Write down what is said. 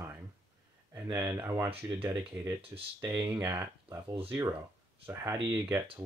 And then I want you to dedicate it to staying at level 0. So how do you get to